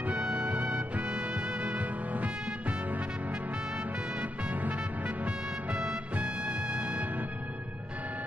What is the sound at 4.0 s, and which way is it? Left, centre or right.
Music, centre.